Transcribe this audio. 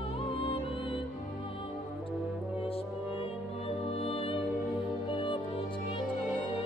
Ich bin allein, wer wird mir